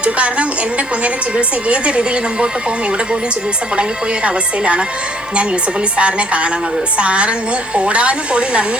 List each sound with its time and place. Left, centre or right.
0.0 s a woman's voice: right
3.8 s a woman's voice: right
6.0 s a woman's voice: right